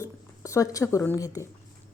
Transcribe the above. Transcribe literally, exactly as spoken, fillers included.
स्वच्छ करून घेते.